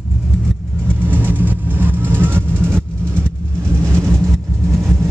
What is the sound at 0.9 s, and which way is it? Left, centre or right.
Vehicle, right.